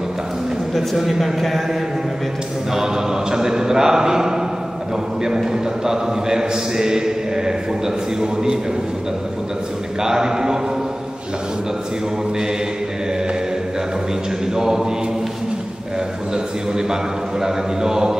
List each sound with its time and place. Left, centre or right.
0.7 s a man's voice: centre
2.7 s a man's voice: centre
10.0 s a man's voice: centre
14.5 s a man's voice: centre
17.4 s a man's voice: centre